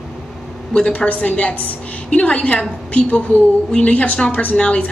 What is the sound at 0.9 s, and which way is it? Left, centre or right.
A woman's voice, left.